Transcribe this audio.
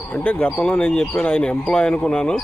అంటే గతంలో నేను చెప్పాను, ఆయన ఎంప్లాయ్ అనుకున్నాను.